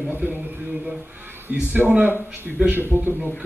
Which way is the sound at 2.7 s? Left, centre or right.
Right.